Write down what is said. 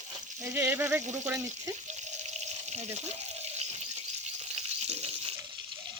এই যে এইভাবে গুঁড়ো করে নিচ্ছি, এই দেখুন।